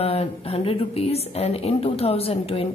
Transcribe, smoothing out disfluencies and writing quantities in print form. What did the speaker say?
100 rupees, and in 2020.